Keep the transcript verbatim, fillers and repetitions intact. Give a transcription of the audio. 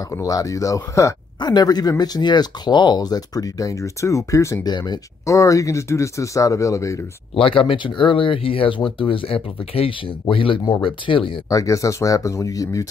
Not gonna lie to you though. I never even mentioned he has claws. That's pretty dangerous too, piercing damage. Or he can just do this to the side of elevators. Like I mentioned earlier, he has went through his amplification where he looked more reptilian. I guess that's what happens when you get mutated.